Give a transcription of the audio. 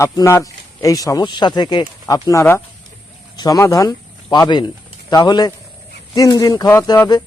আপনার এই সমস্যা থেকে আপনারা সমাধান পাবেন। তাহলে 3 দিন খাওয়াতে হবে।